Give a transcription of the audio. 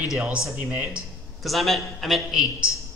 Deals have you made? Because I'm at 8.